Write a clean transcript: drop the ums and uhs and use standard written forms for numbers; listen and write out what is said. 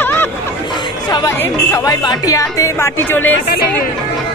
সবাই বাটি হাতে বাটি চলে এসেছে।